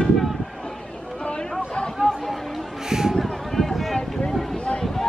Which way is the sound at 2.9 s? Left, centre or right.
Centre.